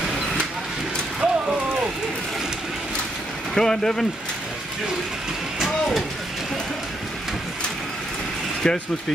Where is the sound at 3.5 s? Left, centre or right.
Centre.